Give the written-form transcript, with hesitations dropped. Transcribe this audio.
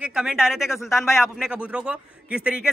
Comment आ रहे थे कि सुल्तान भाई आप अपने कबूतरों को किस तरीके।